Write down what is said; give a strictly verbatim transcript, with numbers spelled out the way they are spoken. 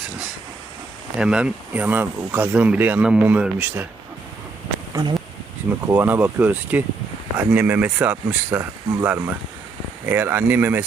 Hemen yana kazığın bile yanına mum örmüşler. Şimdi kovana bakıyoruz ki anne memesi atmışlar mı? Eğer anne memesi